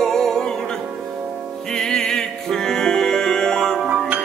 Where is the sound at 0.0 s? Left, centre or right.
Centre.